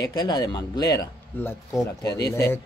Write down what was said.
Es la de manglera. La cocoleca. La que dice.